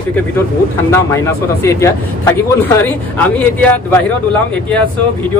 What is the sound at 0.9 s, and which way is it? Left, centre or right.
A man's voice, centre.